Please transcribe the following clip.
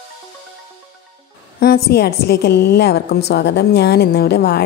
ആസി ആർട്സിലേക്ക് എല്ലാവർക്കും സ്വാഗതം. ഞാനിന്നിവിടെ വാഴ